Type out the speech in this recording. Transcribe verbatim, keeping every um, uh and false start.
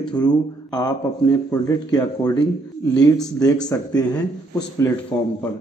Through आप अपने product के अकॉर्डिंग लीड्स देख सकते हैं उस प्लेटफॉर्म पर।